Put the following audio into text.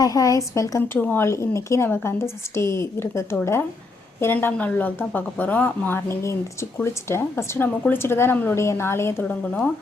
Hi welcome to all. இன்றைக்கி நம்ம கந்த சஷ்டி விரதத்தோட இரண்டாம் நாள் vlog தான் பார்க்க போகிறோம். மார்னிங்கே எழுந்திரிச்சு குளிச்சுட்டேன். ஃபஸ்ட்டு நம்ம குளிச்சுட்டு தான் நம்மளுடைய நாளையே தொடங்கணும்.